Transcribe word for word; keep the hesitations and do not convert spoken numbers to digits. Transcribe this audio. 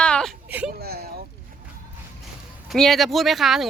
มีอะไรจะพูดไหมคะถึง